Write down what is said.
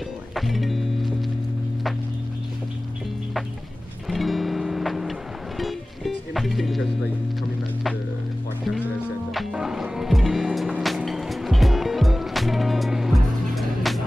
It's interesting because, like, coming back to the podcast that I said that.